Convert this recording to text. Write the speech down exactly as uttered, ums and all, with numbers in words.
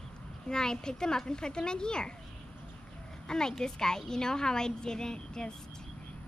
And then I picked them up and put them in here. Unlike this guy, you know how I didn't just